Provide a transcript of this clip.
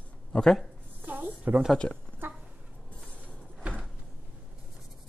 Okay? Okay. So don't touch it.